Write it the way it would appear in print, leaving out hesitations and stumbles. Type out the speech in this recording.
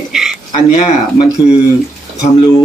อันเนี้ยมันคือความรู้